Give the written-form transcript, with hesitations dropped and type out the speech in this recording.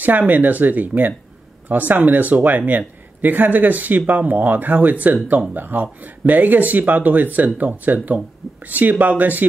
下面的是里面，上面的是外面。你看这个细胞膜哈，它会震动的哈，每一个细胞都会震动，震动，细胞跟细。